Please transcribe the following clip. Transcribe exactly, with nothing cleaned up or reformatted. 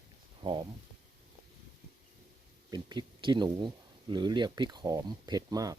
หอม เป็นพริกขี้หนูหรือเรียกพริกหอมเผ็ดมาก